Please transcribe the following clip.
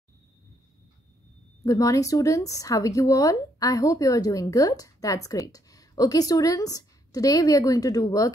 Good morning students, how are you all? I hope you are doing good. That's great. Okay students, today we are going to do work.